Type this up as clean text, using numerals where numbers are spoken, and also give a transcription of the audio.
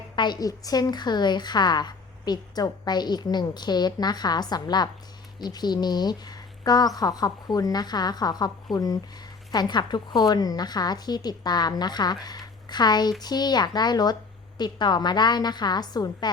ไปอีกเช่นเคยค่ะ ปิดจบไปอีกหนึ่งเคสนะคะสำหรับ EP นี้ก็ขอขอบคุณนะคะ ขอขอบคุณแฟนคลับทุกคนนะคะที่ติดตามนะคะ ใครที่อยากได้รถติดต่อมาได้นะคะ